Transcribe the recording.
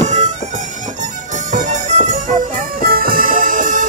(no speech)